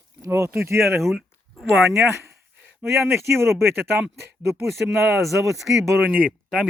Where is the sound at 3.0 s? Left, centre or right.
Right.